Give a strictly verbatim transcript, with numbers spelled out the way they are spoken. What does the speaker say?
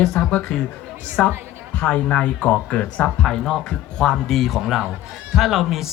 ทรัพย์ก็คือทรัพย์ภายในก่อเกิดทรัพย์ภายนอกคือความดีของเรา ถ้าเรามี